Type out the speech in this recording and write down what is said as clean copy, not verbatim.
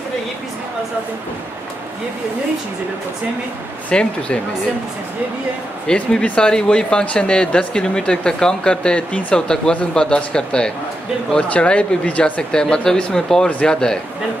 ये पीस भी हमारे साथ है, ये भी यही चीज़ है, बिल्कुल सेम है, same to same है। Same to same ये भी है। इसमें भी सारी वही फंक्शन है, 10 किलोमीटर तक काम करता है, 300 तक वजन बर्दाश्त करता है और चढ़ाई पे भी जा सकता है, मतलब इसमें पावर ज़्यादा है। बिल्कुल।